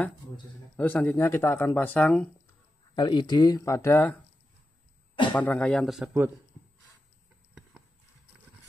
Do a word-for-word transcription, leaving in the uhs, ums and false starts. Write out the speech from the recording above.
Lalu selanjutnya kita akan pasang L E D pada papan rangkaian tersebut.